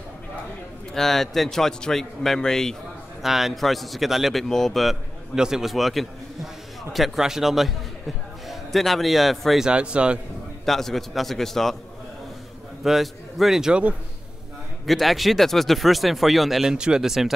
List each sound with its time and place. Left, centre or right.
0.9 s speech: centre
3.2 s speech: centre
5.3 s a man's voice: centre
9.7 s a man's voice: centre
10.6 s speech: centre
12.8 s a man's voice: centre
14.9 s speech: centre